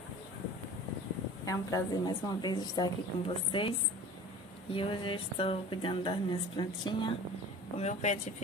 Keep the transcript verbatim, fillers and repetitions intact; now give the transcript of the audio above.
É um prazer mais uma vez estar aqui com vocês. E hoje eu estou cuidando das minhas plantinhas. O meu pé de